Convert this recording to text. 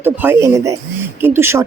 ভয় এনে দেয়, কিন্তু।